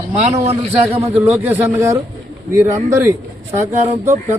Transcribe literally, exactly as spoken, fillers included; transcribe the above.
మానవ వనరుల శాఖ మంత్రి లోకేష్ అన్న గారు, వీరందరి సహకారంతో.